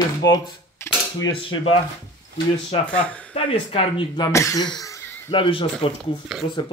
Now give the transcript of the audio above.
Jest boks, tu jest szyba, tu jest szafa, tam jest karmnik dla myszy, dla myszoskoczków. Proszę.